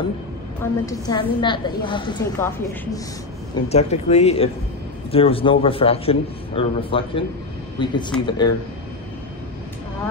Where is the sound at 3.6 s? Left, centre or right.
Centre.